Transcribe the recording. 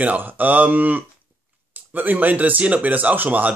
Genau. Würde mich mal interessieren, ob ihr das auch schon mal hattet.